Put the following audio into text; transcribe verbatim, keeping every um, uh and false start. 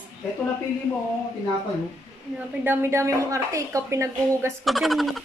Ito napili mo, oh, tinapay oh. Grabe, dami-dami mong arte. Ikaw pinaghuhugas ko dyan.